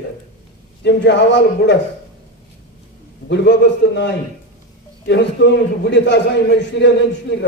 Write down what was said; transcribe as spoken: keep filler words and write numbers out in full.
تِم چھِ حوالہٕ بُڈس، بُڈببس تہٕ نانہِ۔ تِہنٛز کٲم چھِ بُڈِتھ آسان یِمے شُرٮ۪ن ہٕنٛدۍ شُرۍ۔